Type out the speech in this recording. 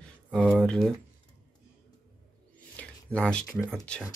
और लास्ट में अच्छा।